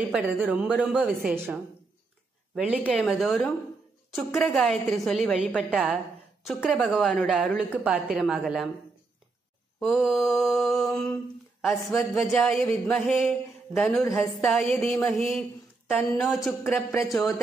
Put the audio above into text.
வழிபடுறது ரொம்ப ரொம்ப விசேஷம். வெள்ளிக்கிழமை தோறும் சுக்கிர காயத்ரி சொல்லி வழிபட்டா சுக்கிர பகவானோட அருளுக்கு பாத்திரமாகலாம். ஓம் அஸ்வத்வஜாய வித்மஹே தனுர்ஹஸ்தாய தீமஹி தன்னோ சுக்ர பிரச்சோதயாத்.